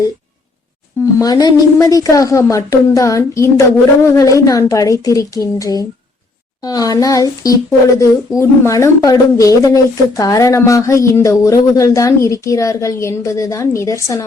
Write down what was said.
மன நிம்மதிக்காக மட்டும்தான் இந்த உறவுகளை நான் படைத்திருக்கின்றேன். ஆனால் இப்பொழுது உன் மனம் படும் வேதனைக்கு காரணமாக இந்த உறவுகள்தான் இருக்கிறார்கள் என்பதுதான் நிதர்சனம்.